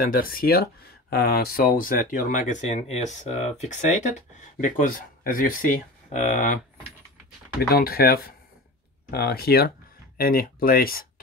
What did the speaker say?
Extenders here, so that your magazine is fixated, because as you see, we don't have here any place.